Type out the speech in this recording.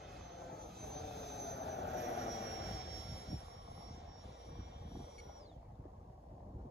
(no speech)